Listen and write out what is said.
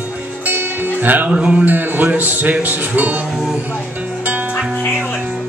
Out on that West Texas road.